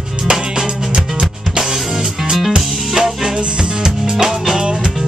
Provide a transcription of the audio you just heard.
Me. Focus on the